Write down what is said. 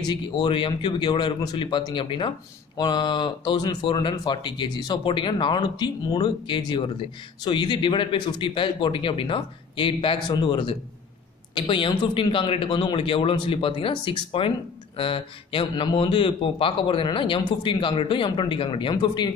ஒரு எம் கியூபுக்கு எவ்வளோ இருக்கும்னு சொல்லி பார்த்தீங்க அப்படின்னா 1440 kg. So போட்டிங்கன்னா 403 கேஜி வருது. ஸோ இது divided by 50 back போட்டிங்க அப்படின்னா 8 பேக்ஸ் வந்து வருது. இப்போ M15 காங்கிரீட்டுக்கு வந்து உங்களுக்கு எவ்வளோன்னு சொல்லி பார்த்தீங்கன்னா 6 பாயிண்ட் எம். நம்ம வந்து இப்போ பார்க்க போகிறது என்னென்னா M15 காங்கிரீட்டும் M20 concrete. M15.